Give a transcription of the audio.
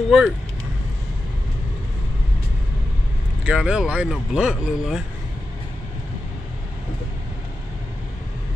Work. Got that lighting a blunt, little like.